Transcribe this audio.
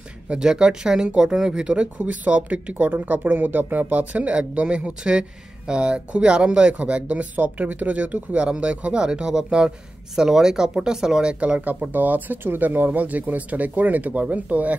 Jacquard shining কটনের ভিতরে খুবই সফট একটি কটন কাপড়ের মধ্যে আপনারা পাচ্ছেন। একদমই হচ্ছে খুবই আরামদায়ক হবে, একদমই সফটের ভিতরে যেহেতু খুবই আরামদায়ক হবে। আর এটা হবে আপনার সালোয়ারের কাপড়টা, সালোয়ারে এক কালার কাপড় দেওয়া আছে। চুড়িদার নর্মাল যে কোনো স্টাইলে করে নিতে পারবেন। তো